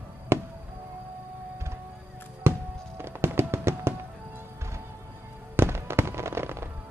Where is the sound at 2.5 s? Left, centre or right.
Right.